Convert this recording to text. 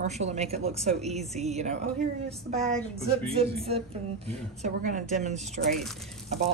To make it look so easy, you know, oh, here is the bag, and zip, zip, zip, and so we're going to demonstrate. I bought